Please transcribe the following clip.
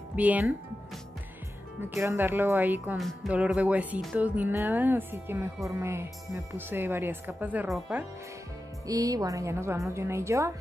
Bien. No quiero andar luego ahí con dolor de huesitos ni nada, así que mejor me puse varias capas de ropa. Y bueno, ya nos vamos Yuna y yo.